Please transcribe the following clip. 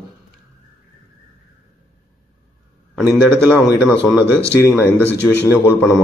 and இந்த இடத்துல அவங்ககிட்ட நான் சொன்னது, ஸ்டீரிங் நான் எந்த சுச்சுவேஷன்லையும் ஹோல்ட் பண்ண